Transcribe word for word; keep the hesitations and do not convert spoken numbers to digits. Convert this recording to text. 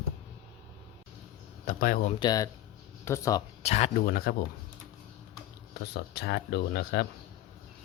ต่อไปผมจะ ทดสอบชาร์จดูนะครับผม ทดสอบชาร์จดูนะครับ